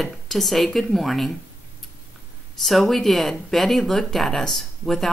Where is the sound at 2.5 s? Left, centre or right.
Centre.